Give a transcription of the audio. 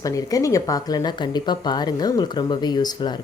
பண்ணியிருக்கேன். நீங்கள் பார்க்கலன்னா கண்டிப்பாக பாருங்கள், உங்களுக்கு ரொம்பவே யூஸ்ஃபுல்லாக இருக்கும்.